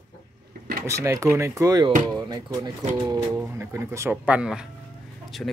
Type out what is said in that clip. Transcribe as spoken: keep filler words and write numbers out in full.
Wis nego-nego yo, nego-nego, nego-nego sopan lah.